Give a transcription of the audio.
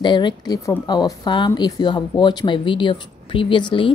Directly from our farm. If you have watched my video previously.